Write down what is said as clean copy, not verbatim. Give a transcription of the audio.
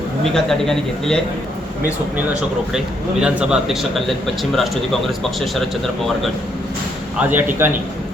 भूमिका त्या ठिकाणी घेतलेली आहे. मी स्वप्नील अशोक रोकडे, विधानसभा अध्यक्ष, कल्याण पश्चिम, राष्ट्रवादी काँग्रेस पक्ष, शरदचंद्र पवार गट. आज या ठिकाणी